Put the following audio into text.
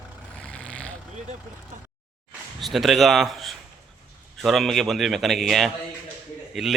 ಸ್ನೇಹಿತರೆ, ಈಗ ಶೋರೂಮಿಗೆ ಬಂದ್ವಿ ಮೆಕ್ಯಾನಿಕ್ಕಿಗೆ. ಇಲ್ಲಿ.